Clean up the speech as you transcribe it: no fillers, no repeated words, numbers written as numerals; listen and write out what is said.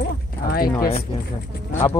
Aquí no es, fíjense. Ah, pues.